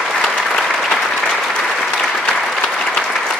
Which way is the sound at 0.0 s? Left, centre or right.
Centre.